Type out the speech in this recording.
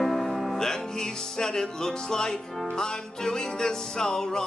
Then he said, it looks like I'm doing this all wrong.